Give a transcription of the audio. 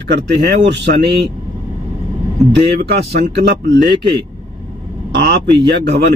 करते हैं और शनि देव का संकल्प लेके आप यज्ञ हवन।